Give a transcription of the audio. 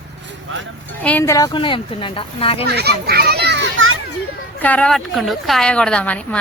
ఏం తెలియకుండా చెప్తుండంట, నాకేం తెలుసు అంటుండు. కర్ర పట్టుకుండు కాయ కొడదామని.